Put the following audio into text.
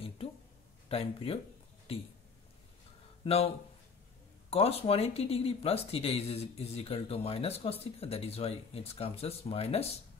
Into time period t. Now cos 180 degree plus theta is equal to minus cos theta, that is why it comes as minus.